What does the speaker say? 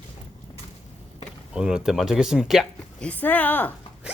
오늘 어때? 만족했습니까? 됐어요.